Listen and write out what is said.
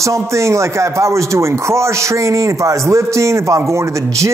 Something like if I was doing cross training, if I was lifting, if I'm going to the gym.